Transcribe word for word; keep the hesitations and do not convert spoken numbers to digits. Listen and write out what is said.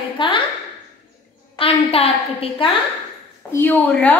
Antarctica, Europe.